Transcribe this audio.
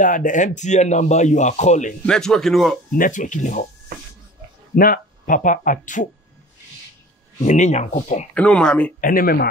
The MTN number you are calling. Network ni hɔ. Network ni hɔ. Na papa ato me ne Nyankopɔn. Ɛne wo maame. Ɛne me maame.